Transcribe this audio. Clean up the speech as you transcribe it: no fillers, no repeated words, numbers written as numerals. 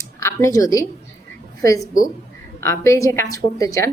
আপনি যদি ফেসবুক পেজে কাজ করতে চান।